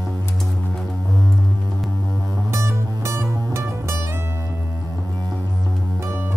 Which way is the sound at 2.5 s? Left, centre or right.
Right.